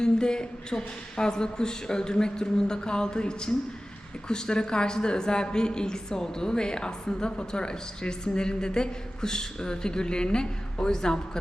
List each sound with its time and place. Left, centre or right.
0.0 s speech: centre